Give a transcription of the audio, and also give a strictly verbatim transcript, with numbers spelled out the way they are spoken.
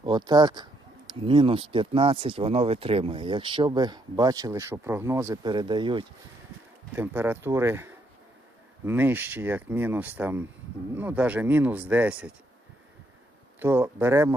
Отак мінус п'ятнадцять воно витримує. Якщо би бачили, що прогнози передають температури нижчі, як мінус там, ну, навіть мінус десять, то беремо.